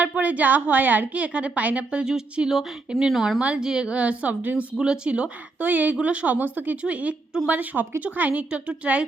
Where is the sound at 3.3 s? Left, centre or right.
Right.